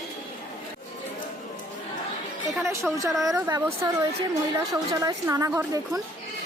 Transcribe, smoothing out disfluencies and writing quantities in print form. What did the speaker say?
এখানে শৌচালয়েরও ব্যবস্থা রয়েছে, মহিলা শৌচালয়, স্নানাঘর দেখুন।